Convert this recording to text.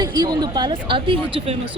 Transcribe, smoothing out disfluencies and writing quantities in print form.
ಈ ಒಂದು ಪ್ಯಾಲೇಸ್ ಅತಿ ಹೆಚ್ಚು ಫೇಮಸ್ಸು.